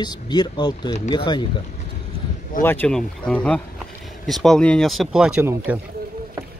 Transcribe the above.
1.6 механика. Платинум. Ага. Исполнениясы платинум экен.